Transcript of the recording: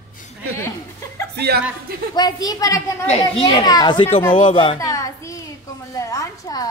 Sí, ah. Pues sí, para que no le viera. Así como vos, va. Así como la ancha.